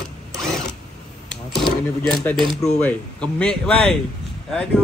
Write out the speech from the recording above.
Aku kena pergi hantar Dan Pro bai. Kemek bai. Aduh.